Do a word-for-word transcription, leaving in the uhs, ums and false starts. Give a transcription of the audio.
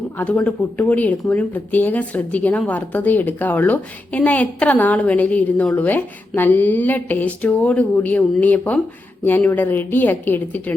അതുകൊണ്ട് പുട്ടുപൊടി എടുക്കുമ്പോഴും പ്രത്യേകം ശ്രദ്ധിക്കണം, വറുത്തതേ എടുക്കാവുള്ളൂ. എന്നാൽ എത്ര നാൾ വേണേലും ഇരുന്നോളുവേ. നല്ല ടേസ്റ്റോട് കൂടിയ ഉണ്ണിയപ്പം ഞാനിവിടെ റെഡിയാക്കി എടുത്തിട്ടുണ്ട്.